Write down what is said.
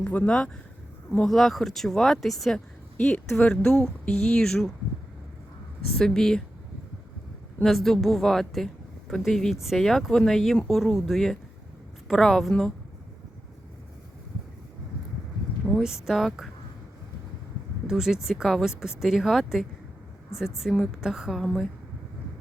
Вона могла харчуватися і тверду їжу собі наздобувати. Подивіться, як вона їм орудує вправно. Ось так. Дуже цікаво спостерігати за цими птахами.